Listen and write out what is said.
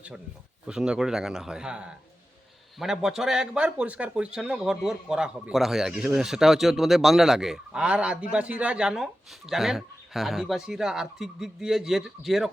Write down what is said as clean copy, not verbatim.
পরিচ্ছন্ন। খুব সুন্দর করে লাগানো হয়। হ্যাঁ, মানে বছরে একবার পরিষ্কার পরিচ্ছন্ন ঘর দুয়ার করা হবে। করা হয় আর কি। সেটা হচ্ছে তোমাদের বাংলা লাগে। আর আদিবাসীরা জানেন, হ্যাঁ। আদিবাসীরা আর্থিক দিক দিয়ে যেরকম।